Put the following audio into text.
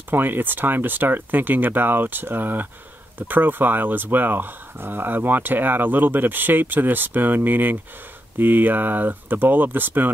Point, it's time to start thinking about the profile as well. I want to add a little bit of shape to this spoon, meaning the bowl of the spoon.